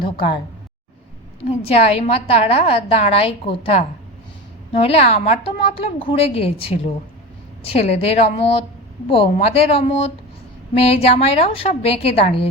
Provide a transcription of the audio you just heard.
অন্ধকার। যাই মা তারা দাঁড়ায় কোথা, নইলে আমার তো মতলব ঘুরে গিয়েছিল। ছেলেদের অমত, বৌমাদের অমত, মেয়ে জামাইরাও সব বেঁকে দাঁড়িয়ে।